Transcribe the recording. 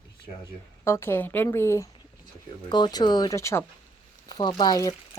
Charger. Okay, then we Take it away. Go to the shop for buy.